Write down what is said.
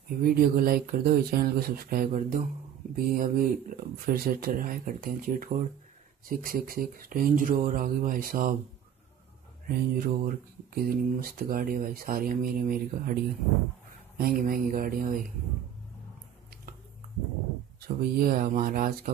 Video को like कर दो, चैनल को सब्सक्राइब कर दो। भी अभी फिर से ट्राई करते हैं cheat code 666। Range rover आ गई भाई साहब, रेंज रोवर कितनी मस्त गाड़ी है भाई, सारी अमीर अमीर गाड़ी, महंगी महंगी गाड़ियाँ भाई। सो ये है हमारा आज का।